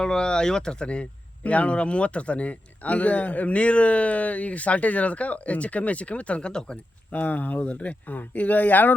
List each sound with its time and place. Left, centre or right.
0.0 s speech: centre
7.1 s speech: left